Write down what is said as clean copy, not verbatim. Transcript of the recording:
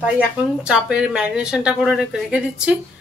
তাই এখন চাপের ম্যারিনেশনটা করে রেখে দিচ্ছি।